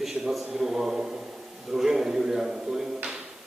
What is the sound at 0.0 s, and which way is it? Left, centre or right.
A man's voice, centre.